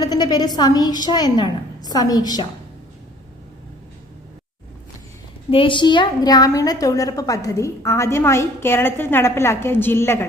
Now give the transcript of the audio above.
പേര് സമീക്ഷ എന്നാണ്. സമീക്ഷ. ദേശീയ ഗ്രാമീണ തൊഴിലുറപ്പ് പദ്ധതി ആദ്യമായി കേരളത്തിൽ നടപ്പിലാക്കിയ ജില്ലകൾ.